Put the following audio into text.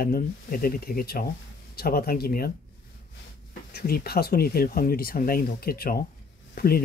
않는 매듭이 되겠죠. 잡아당기면 줄이 파손이 될 확률이 상당히 높겠죠. 풀리는.